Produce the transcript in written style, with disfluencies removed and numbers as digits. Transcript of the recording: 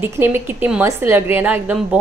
दिखने में कितनी मस्त लग रही है ना, एकदम।